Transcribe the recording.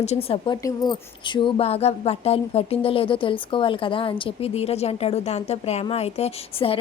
కొంచెం supportive shoe బాగా పట్టిందో లేదో తెలుసుకోవాలి కదా అని చెప్పి ధీరజ్ అంటాడు. దాంతో ప్రేమ అయితే సరే.